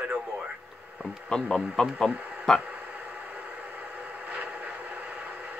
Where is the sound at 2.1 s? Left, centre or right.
Right.